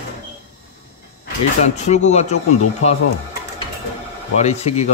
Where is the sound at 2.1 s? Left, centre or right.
Left.